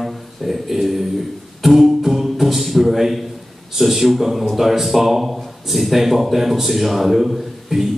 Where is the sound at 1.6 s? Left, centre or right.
Centre.